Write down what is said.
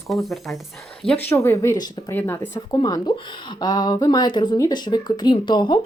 Звертайтеся. Якщо ви вирішите приєднатися в команду, ви маєте розуміти, що ви, крім того,